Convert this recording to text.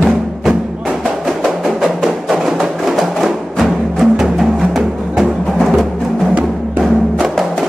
(no speech)